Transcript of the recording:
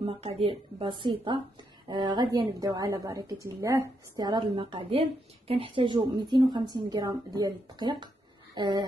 مقادير بسيطة. غادي نبداو على بركة الله استعراض المقادير. كنحتاجو 250 غرام ديال الدقيق.